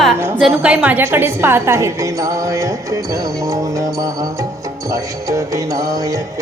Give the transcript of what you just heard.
जणू काही माझ्याकडेच पाहत आहेत. विनायक नमो नमः. अष्टविनायक.